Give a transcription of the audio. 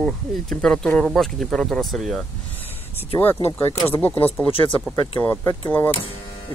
И температура рубашки, температура сырья. Сетевая кнопка, и каждый блок у нас получается по 5 киловатт. 5 киловатт. И